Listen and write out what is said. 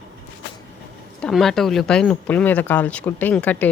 టమాటా ఉల్లిపాయ నిప్పుల మీద కాల్చుకుంటే ఇంకా.